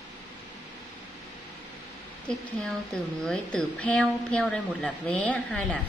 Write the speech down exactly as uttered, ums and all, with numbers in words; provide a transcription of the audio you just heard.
Tiếp theo từ mới, từ 票, 票 đây một là vé, hai là.